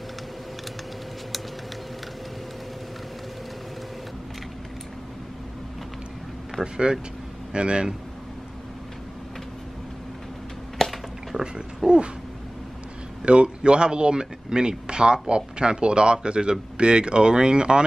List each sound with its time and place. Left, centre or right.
6.6 s speech: right
10.8 s a sound: centre
11.3 s speech: right
13.2 s speech: right